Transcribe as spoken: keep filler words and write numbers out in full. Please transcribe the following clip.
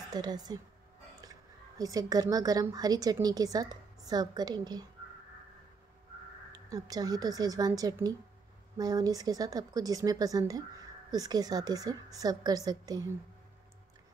इस तरह से इसे गर्मा गर्म हरी चटनी के साथ सर्व करेंगे। आप चाहें तो शेजवान चटनी मायोनीज़ के साथ, आपको जिसमें पसंद है उसके साथ इसे सर्व कर सकते हैं।